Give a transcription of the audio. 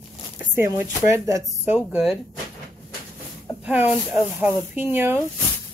Sandwich bread, that's so good. A pound of jalapenos.